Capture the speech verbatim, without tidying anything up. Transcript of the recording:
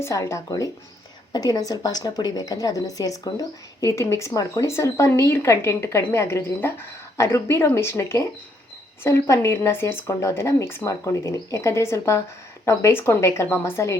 Salt ಹಾಕ್ಕೊಳ್ಳಿ. ಮತ್ತು ಇನ್ನೊಂದು ಸ್ವಲ್ಪ ಅರಿಶಿನ ಪುಡಿ ಬೇಕಂದರೆ ಅದನ್ನು ಸೇರಿಸ್ಕೊಂಡು ಈ ರೀತಿ ಮಿಕ್ಸ್ ಮಾಡ್ಕೊಳ್ಳಿ. ಸ್ವಲ್ಪ ನೀರು ಕಂಟೆಂಟ್ ಕಡಿಮೆ ಆಗಿರೋದ್ರಿಂದ ಆ ರುಬ್ಬಿರೋ ಮಿಶ್ರಣಕ್ಕೆ ಸ್ವಲ್ಪ ನೀರನ್ನ ಸೇರಿಸ್ಕೊಂಡು ಅದನ್ನು ಮಿಕ್ಸ್ ಮಾಡ್ಕೊಂಡಿದ್ದೀನಿ. ಯಾಕಂದರೆ ಸ್ವಲ್ಪ ನಾವು ಬೇಯಿಸ್ಕೊಳ್ಬೇಕಲ್ವ ಮಸಾಲೆ.